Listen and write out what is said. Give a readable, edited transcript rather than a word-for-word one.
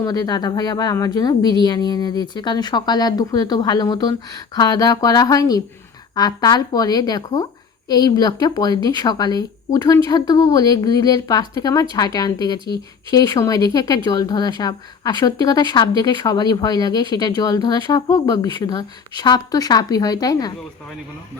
তোমাদের দাদাভাই আবার আমার জন্য বিরিয়ানি এনে দিয়েছে, কারণ সকালে আর দুপুরে তো ভালো মতন খাওয়া দাওয়া করা হয়নি। আর তারপরে দেখো এই ব্লগটা পরের দিন সকালে উঠোন ঝাড় দেবো বলে গ্রিলের পাশ থেকে আমার ঝাঁটা আনতে গেছি, সেই সময় দেখি একটা জল ধরা সাপ। আর সত্যি কথা সাপ দেখে সবারই ভয় লাগে, সেটা জল ধরা সাপ হোক বা বিষধর সাপ তো সাপই হয়, তাই না? ব্যবস্থা হয়নি কোনো।